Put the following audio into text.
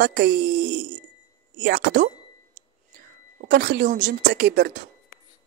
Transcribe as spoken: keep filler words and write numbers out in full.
كي يعقدوا وكنخليهم جنب حتى كيبردوا.